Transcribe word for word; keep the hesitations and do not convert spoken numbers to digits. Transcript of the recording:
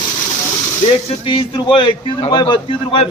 एकशे तीस रुपये, एकतीस रुपये, बत्तीस रुपये.